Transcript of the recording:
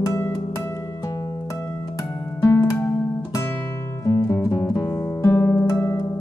(no speech)